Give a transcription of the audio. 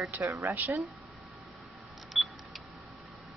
To Russian.